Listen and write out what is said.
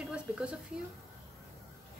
It was because of you.